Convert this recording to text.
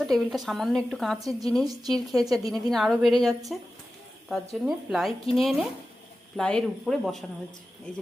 টেবিলটা সামান্য একটু কাঁচের জিনিস চির খেয়েছে, দিনে দিনে আরও বেড়ে যাচ্ছে, তার জন্যে প্লাই কিনে এনে প্লাইয়ের উপরে বসানো হয়েছে। এই যে।